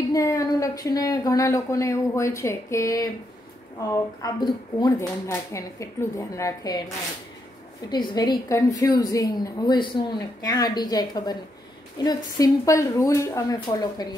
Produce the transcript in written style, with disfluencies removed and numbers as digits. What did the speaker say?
ને અનુલક્ષીને ઘણા લોકોને એવું હોય છે કે આ બધું કોણ ધ્યાન રાખે ને કેટલું ધ્યાન રાખે ને it is very confusing, હવે શું ને ક્યાં અડી જાય ખબર નહીં. એનો એક સિમ્પલ રૂલ અમે ફોલો કરીએ.